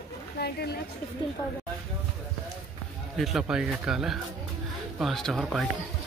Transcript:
19,15,000. ఇట్లా పైకి ఎక్కాలి, వాచ్ టవర్ పైకి.